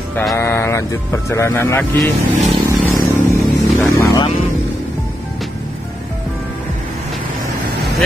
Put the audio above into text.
Kita lanjut perjalanan lagi. Sudah malam.